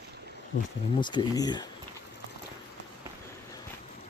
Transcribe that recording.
Nos tenemos que ir.